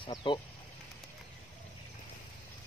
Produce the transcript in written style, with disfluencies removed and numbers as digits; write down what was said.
Satu.